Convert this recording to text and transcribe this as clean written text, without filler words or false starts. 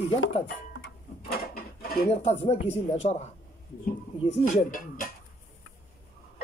Iga lqadf. Yeɛni lqadf ma gis illan carɛan? Gis ljald.